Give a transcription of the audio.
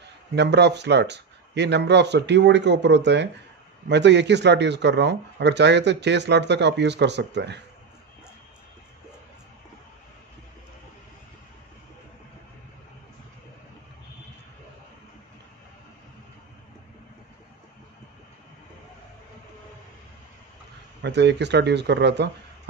Number of slots, ये number of TOD के ऊपर होता है। मैं तो एक ही स्लॉट यूज़ कर रहा हूँ, अगर चाहिए तो 6 स्लॉट तक आप यूज़ कर सकते हैं। मैं तो एक ही स्लॉट यूज़ कर रहा था।